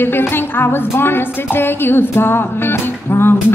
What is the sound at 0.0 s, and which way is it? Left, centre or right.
Music, left.